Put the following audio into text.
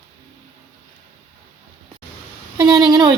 അപ്പോൾ ഞാനിങ്ങനെ.